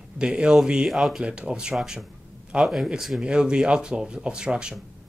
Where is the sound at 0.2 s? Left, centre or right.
Centre.